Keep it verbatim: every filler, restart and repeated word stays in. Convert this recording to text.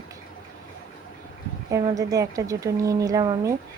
এর মধ্যে দিয়ে একটা জুতো নিয়ে নিলাম আমি।